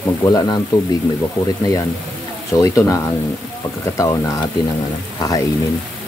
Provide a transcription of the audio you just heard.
Magwala na ang tubig, may evaporate na yan. So ito na ang pagkakataon na atin ang hahainin.